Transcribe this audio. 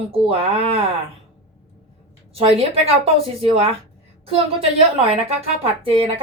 菇啊，材料比較多少少啊，เครื่องก็จะเยอะหน่อยนะคะข้าวผัดเจนะคะ。